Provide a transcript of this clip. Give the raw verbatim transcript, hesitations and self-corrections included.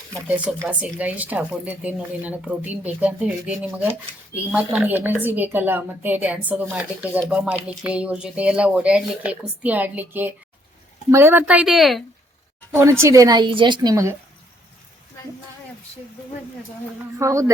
ಮತ್ತು ಸ್ವಲ್ಪ ಶೇಂಗಾ ಇಷ್ಟು ಹಾಕೊಂಡಿರ್ತೀನಿ ನೋಡಿ. ನನಗೆ ಪ್ರೋಟೀನ್ ಬೇಕಂತ ಹೇಳಿದೆ ನಿಮಗೆ. ಈಗ ಮತ್ತು ನನಗೆ ಎನರ್ಜಿ ಬೇಕಲ್ಲ, ಮತ್ತು ಡ್ಯಾನ್ಸ್ ಅದು ಮಾಡಲಿಕ್ಕೆ, ಗರ್ಭ ಮಾಡಲಿಕ್ಕೆ, ಇವ್ರ ಜೊತೆ ಎಲ್ಲ ಓಡಾಡಲಿಕ್ಕೆ, ಕುಸ್ತಿ ಆಡಲಿಕ್ಕೆ. ಮಳೆ ಬರ್ತಾ ಇದೆ. ಫೋನ್ ಹಚ್ಚಿದೆ ನಾ ಈಗ ಜಸ್ಟ್ ನಿಮಗೆ. ಹೌದಾ?